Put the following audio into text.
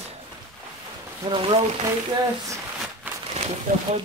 I'm gonna rotate this, get the hood.